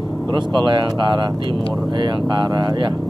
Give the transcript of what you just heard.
Terus kalau yang ke arah timur, yang ke arah ya.